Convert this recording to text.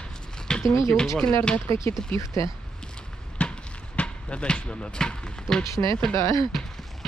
Это не елочки, наверное, это какие-то пихты. На дачу нам надо такие же. Точно, это да.